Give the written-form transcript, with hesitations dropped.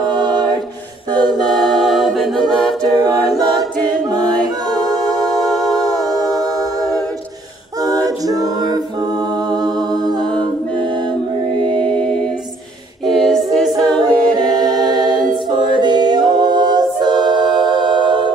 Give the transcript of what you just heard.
The love and the laughter are locked in my heart. A drawer full of memories. Is this how it ends for the old song?